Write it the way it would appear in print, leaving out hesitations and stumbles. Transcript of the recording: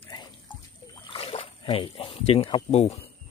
Hay trứng ốc bu.